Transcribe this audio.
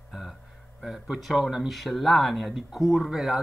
Poi c'ho una miscellanea di curve da